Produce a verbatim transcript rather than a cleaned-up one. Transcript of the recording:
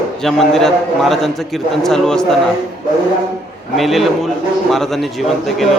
ज्या मंदिरात महाराजांचं कीर्तन चालू असताना मेलेलं मूल महाराजांनी जिवंत केलं.